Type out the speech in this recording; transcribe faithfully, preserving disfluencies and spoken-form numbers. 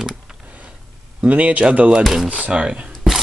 Lineage of the Legends, sorry.